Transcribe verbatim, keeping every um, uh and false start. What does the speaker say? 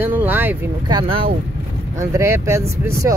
Live no canal Andréia Pedras Preciosas.